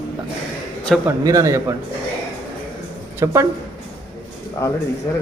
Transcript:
చెప్పండి, మీరైనా చెప్పండి, చెప్పండి. ఆల్రెడీ తీసారు.